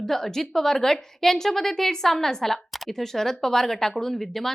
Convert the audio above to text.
अजित पवार गट यांच्यामध्ये थेट सामना झाला. इथं शरद पवार गटाकडून विद्यमान